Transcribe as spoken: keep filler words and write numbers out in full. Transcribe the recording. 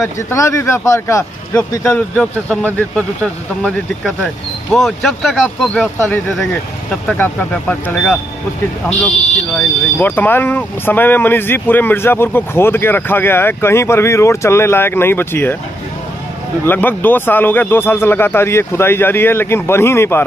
जितना भी व्यापार का जो पीतल उद्योग से संबंधित, प्रदूषण से संबंधित दिक्कत है, वो जब तक आपको व्यवस्था नहीं दे देंगे तब तक आपका व्यापार चलेगा। उसकी हम लोग उसकी लड़ाई लड़ेंगे। वर्तमान समय में मनीष जी, पूरे मिर्जापुर को खोद के रखा गया है, कहीं पर भी रोड चलने लायक नहीं बची है। लगभग दो साल हो गए, दो साल से लगातार ये खुदाई जारी है, लेकिन बन ही नहीं पा रहा।